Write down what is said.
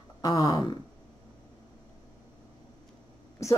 So